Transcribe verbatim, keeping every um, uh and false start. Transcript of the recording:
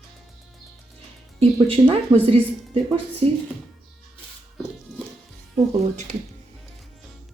І починаємо зрізати ось ці уголочки.